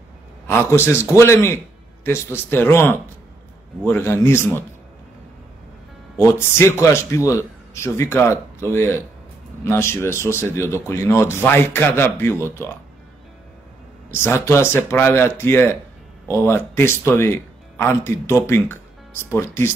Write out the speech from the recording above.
А ако се зголеми тестостеронот во организмот, од секогаш било, што викаат овие нашиве соседи од околина, од вајка да било тоа. Затоа се правеа тие, ова, тестови антидопинг спортисти.